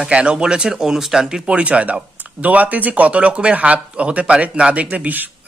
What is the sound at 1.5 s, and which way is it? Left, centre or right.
Speech, right.